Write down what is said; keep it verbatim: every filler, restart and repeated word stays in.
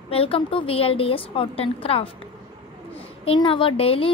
Welcome to V L D S Art and Craft. In our daily